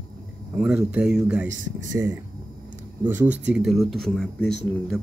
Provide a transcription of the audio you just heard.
I wanted to tell you guys, say those who stick the lotto for my place, no, the.